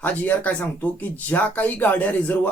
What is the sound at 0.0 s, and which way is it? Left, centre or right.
Speech, left.